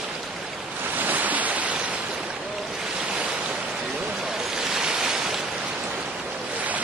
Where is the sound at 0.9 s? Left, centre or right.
Right.